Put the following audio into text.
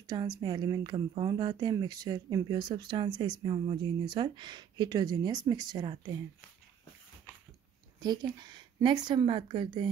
Substance में element compound आते हैं, mixture impure substance है, इसमें होमोजेनियस और हेट्रोजेनियस मिक्सचर आते हैं। ठीक है, नेक्स्ट हम बात करते हैं।